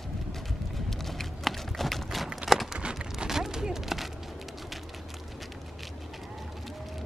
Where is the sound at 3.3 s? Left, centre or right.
Centre.